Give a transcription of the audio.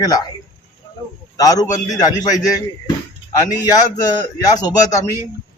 दारूबंदी झाली पाहिजे आणि यासोबत आम्ही.